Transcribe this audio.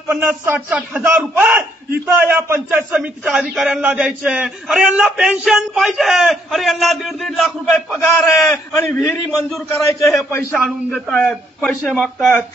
50, 60-60 हजार रुपये इथं या पंचायत समितीच्या अधिकाऱ्यांना द्यायचे. अरे यांना पेन्शन पाहिजे, अरे यांना 1.5-1.5 लाख रुपये पगार आहे आणि विहिरी मंजूर करायचे हे पैसे आणून देत आहेत, पैसे मागतायत.